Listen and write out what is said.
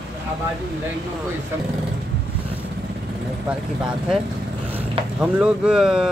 આ બાજુ લાઈનનો કોઈ एक बार की बात है, हम लोग।